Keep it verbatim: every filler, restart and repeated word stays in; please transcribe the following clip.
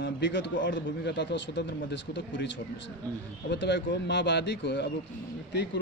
विगतको अर्धभूमिगत अथवा स्वतन्त्र मधेसको त कुरै छोड्नुहोस् न। अब तपाईँको माओवादीको अब त्यही कुरो।